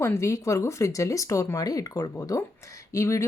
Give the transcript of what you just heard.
ಒಂದು ವೀಕ್ವರೆಗೂ ಫ್ರಿಜ್ಜಲ್ಲಿ ಸ್ಟೋರ್ ಮಾಡಿ ಇಟ್ಕೊಳ್ಬೋದು. ಈ ವಿಡಿಯೋ.